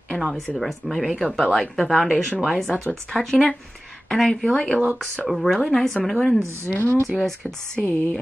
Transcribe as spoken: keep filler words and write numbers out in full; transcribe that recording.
And obviously the rest of my makeup, but like the foundation wise, that's what's touching it. And I feel like it looks really nice. I'm gonna go ahead and zoom so you guys could see.